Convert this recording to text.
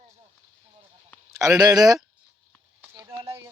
আর এটা এটা? এটা হলো।